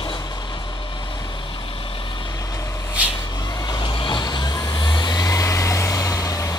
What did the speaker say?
(no speech)